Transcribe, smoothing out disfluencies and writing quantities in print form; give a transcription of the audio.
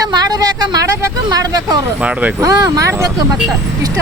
ಮಾಡಬೇಕು, ಮಾಡಬೇಕು, ಮಾಡ್ಬೇಕು ಅವರು. ಮಾಡಬೇಕು. ಹಾ, ಮಾಡ್ಬೇಕು. ಮತ್ತ ಇಷ್ಟ.